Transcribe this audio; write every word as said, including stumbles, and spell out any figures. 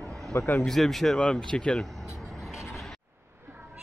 Bakalım güzel bir şeyler var mı, bir çekelim.